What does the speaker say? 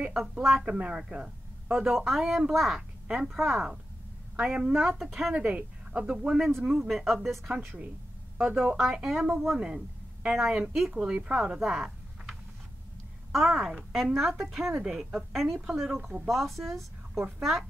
Of Black America, although I am black and proud. I am not the candidate of the women's movement of this country, although I am a woman and I am equally proud of that. I am not the candidate of any political bosses or fat